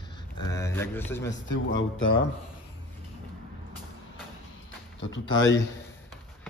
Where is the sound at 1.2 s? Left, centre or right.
Left.